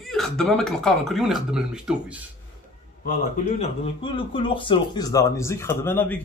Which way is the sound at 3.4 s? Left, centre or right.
Left.